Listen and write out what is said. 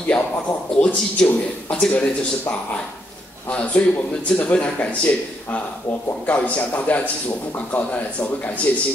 疗，包括国际救援啊，这个呢就是大爱啊，所以我们真的非常感谢啊！我广告一下，大家其实我不广告，当然是我们感谢新。